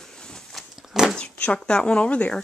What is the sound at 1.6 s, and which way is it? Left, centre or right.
Speech, left.